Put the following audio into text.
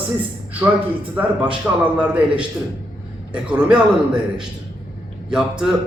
Siz şu anki iktidarı başka alanlarda eleştirin. Ekonomi alanında eleştirin. Yaptığı